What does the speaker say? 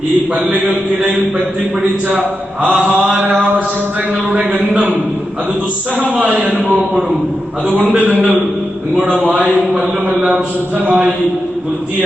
ഈ പല്ലുകൾക്കിടയിൽ പറ്റിപ്പിടിച്ച ആഹാരാവശിഷ്ടങ്ങളുടെ ഗന്ധം അത് ദുസ്സഹമായി അനുഭവപ്പെടും. അതുകൊണ്ട് നിങ്ങൾ നിങ്ങളുടെ വായും പല്ലുമെല്ലാം ശുദ്ധമായി.